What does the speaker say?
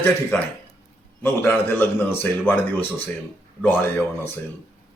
ठिकाणी, मग उदाहरणार्थ लग्न असेल, वाढदिवस असेल, डोहाळे जेवण असेल.